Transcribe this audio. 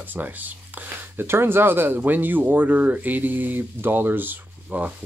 That's nice. It turns out that when you order $80